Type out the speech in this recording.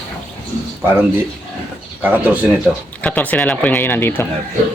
Parang di, kakatorse nito. 14 na lang po yung ngayon nandito.